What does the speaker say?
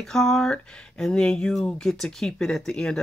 card, and then you get to keep it at the end.